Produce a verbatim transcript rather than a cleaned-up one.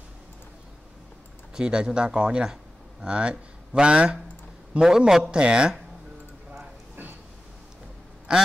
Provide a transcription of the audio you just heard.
Khi đấy chúng ta có như này. Đấy. Và mỗi một thẻ A.